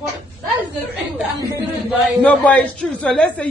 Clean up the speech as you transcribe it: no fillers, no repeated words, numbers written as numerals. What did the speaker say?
That is the truth. No, but it's true. So let's say.